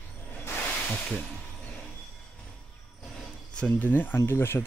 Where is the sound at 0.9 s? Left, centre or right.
Centre.